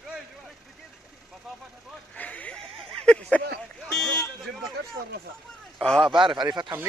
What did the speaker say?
بعرف علي فتحه منيح.